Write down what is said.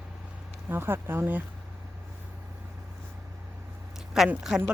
หนาวคักหนาวแน่ คันบ่